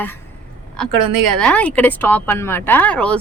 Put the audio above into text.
అక్కడ ఉంది కదా, ఇక్కడే స్టాప్ అన్నమాట. రోజు.